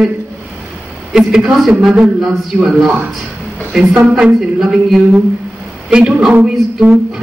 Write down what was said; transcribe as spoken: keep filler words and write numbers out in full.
It's because your mother loves you a lot. And sometimes in loving you, they don't always do.